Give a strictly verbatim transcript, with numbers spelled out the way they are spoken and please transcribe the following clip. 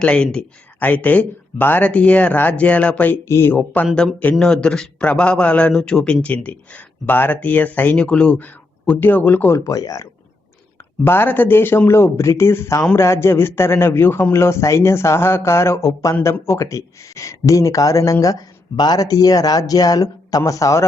అయింది. అయితే భారతీయ రాజ్యాలపై ఈ ఒప్పందం ఎన్నో దుష్ప్రభావాలను చూపించింది. భారతీయ సైనికులు ఉద్యోగులు కోల్పోయారు. భారతదేశంలో బ్రిటిష్ సామ్రాజ్య విస్తరణ వ్యూహంలో సైన్య సహకార ఒప్పందం ఒకటి. దీని కారణంగా భారతీయ రాజ్యాలు తమ.